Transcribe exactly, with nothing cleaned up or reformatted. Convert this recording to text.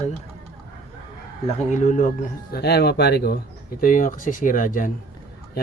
Laking iluluwag niya. Ayan mga pare ko, ito yung kasi sira dyan.